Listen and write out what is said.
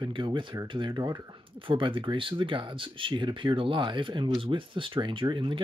And go with her to their daughter, for by the grace of the gods she had appeared alive and was with the stranger in the